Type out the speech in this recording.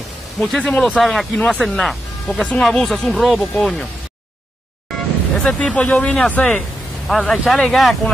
Muchísimos lo saben, aquí no hacen nada, porque es un abuso, es un robo, coño. Ese tipo yo vine a hacer, a echarle gas con